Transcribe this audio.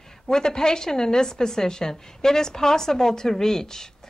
With the patient in this position, it is possible to reach.